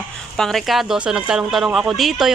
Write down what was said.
Pangrekado. So nagtanong-tanong ako dito.